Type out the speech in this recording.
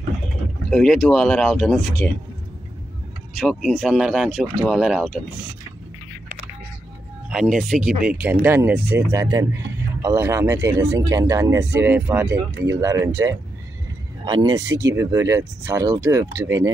Öyle dualar aldınız ki. Çok insanlardan çok dualar aldınız. Annesi gibi, kendi annesi zaten Allah rahmet eylesin, kendi annesi vefat etti yıllar önce. Annesi gibi böyle sarıldı, öptü beni.